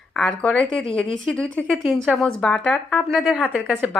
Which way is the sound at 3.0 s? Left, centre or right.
Centre.